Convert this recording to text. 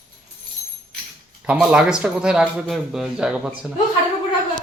ঠাম্মা লাগেজটা কোথায় রাখবে তো জায়গা পাচ্ছে না। খাটের উপর রাখলাম।